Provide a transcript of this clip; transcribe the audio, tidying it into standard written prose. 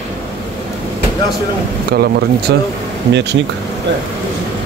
Kalamarnica, miecznik.